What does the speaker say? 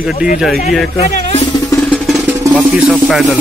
गड्डी जाएगी एक, बाकी सब पैदल।